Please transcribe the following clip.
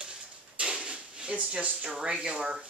It's just a regular.